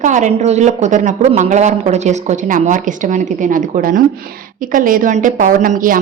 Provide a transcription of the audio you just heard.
ఆ 2 రోజుల్లో కుదరినప్పుడు మంగళవారం కూడా చేసుకోవచ్చు, అమ్మవారికి ఇష్టమైన తిథి అది కూడాను. ఇక లేదు అంటే పౌర్ణమికి,